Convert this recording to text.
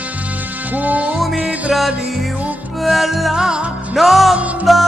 Cu mi tradiu, bella, non